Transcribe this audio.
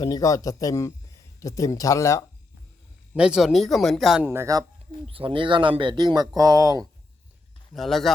อนนี้ก็จะเต็มชั้นแล้ว ในส่วนนี้ก็เหมือนกันนะครับ ส่วนนี้ก็นำ bedding มากอง นะแล้วก็